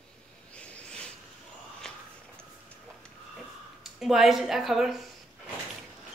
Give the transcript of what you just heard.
Why is it that color?